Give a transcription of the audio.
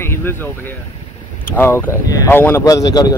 He lives over here. Oh, okay. Yeah. Oh, one of the brothers that go to your